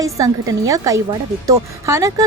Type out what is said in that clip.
ಸಂಘಟನೆಯ ಕೈವಾಡವಿತ್ತು. ಹಣಕಾಸು.